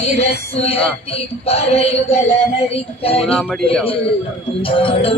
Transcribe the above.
ശിരസ്സുയർത്തി പറയുക ലഹരിക്കടിപ്പെടില്ലൊരു നാളും.